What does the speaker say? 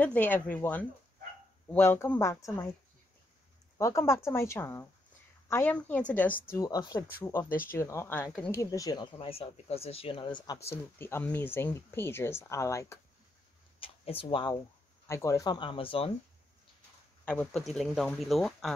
Good day, everyone. Welcome back to my channel. I am here to just do a flip through of this journal, and I couldn't keep this journal for myself because this journal is absolutely amazing. The pages are like, it's wow. I got it from Amazon. I will put the link down below.